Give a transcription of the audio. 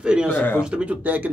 Diferença. Foi justamente o técnico.